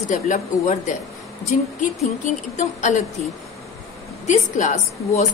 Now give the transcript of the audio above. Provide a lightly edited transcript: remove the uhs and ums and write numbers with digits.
Developed over there, जिनकी thinking एकदम अलग थी। This class was